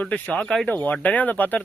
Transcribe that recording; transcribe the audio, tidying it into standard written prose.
சொல்லிட்டு ஷாக் ஆயிட்டு உடனே அந்த பத்திரத்தை.